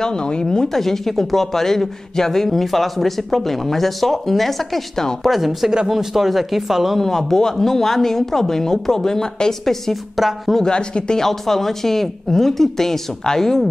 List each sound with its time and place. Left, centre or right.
0.0 s speech: left
0.7 s speech: centre
7.0 s speech: centre
10.1 s speech: centre
10.5 s speech: centre
11.1 s speech: centre